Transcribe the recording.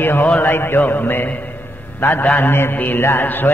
ဟောလိုက်တော့မယ်။ သဒ္ဓါနဲ့သီလဆွဲ။